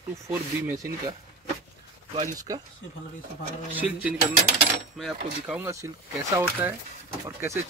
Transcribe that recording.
24B machine का। तो आज इसका सील चेंज करना है। मैं आपको दिखाऊंगा सील कैसा होता है और कैसे।